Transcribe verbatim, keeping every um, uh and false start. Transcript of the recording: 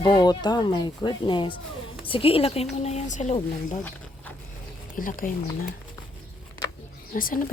Bota, my goodness. Sige, ilagay mo na yan sa loob ng bag. Ilagay mo na. Nasaan na ba?